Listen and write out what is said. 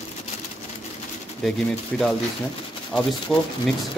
देगी मिर्च भी डाल दी इसमें। अब इसको मिक्स।